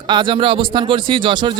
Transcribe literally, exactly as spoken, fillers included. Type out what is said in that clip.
আজ আমরা অবস্থান করছি যশোর।